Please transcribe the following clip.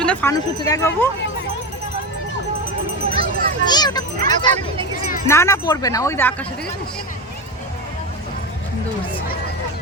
সুন্দর ফানুস হচ্ছে দেখ বাবু। না না পড়বে না, ওই আকাশে দেখেছিস সুন্দর উঠছে।